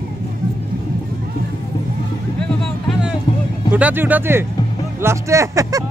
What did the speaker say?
উঠাচ্ছি উঠাচ্ছি লাস্টে।